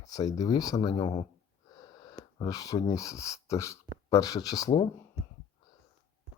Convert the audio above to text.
Цей дивився на нього. Вже ж сьогодні теж перше число.